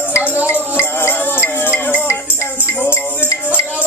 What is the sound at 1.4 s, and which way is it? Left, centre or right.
Music, left.